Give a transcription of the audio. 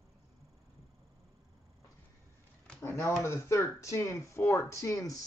All right, now on to the 13-14